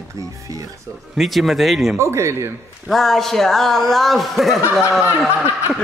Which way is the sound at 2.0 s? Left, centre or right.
Right.